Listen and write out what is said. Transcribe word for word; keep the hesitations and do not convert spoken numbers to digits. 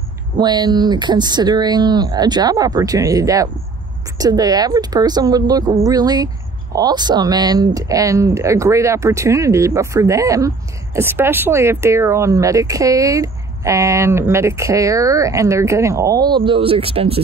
when considering a job opportunity that to the average person would look really awesome and, and a great opportunity. But for them, especially if they are on Medicaid and Medicare and they're getting all of those expenses.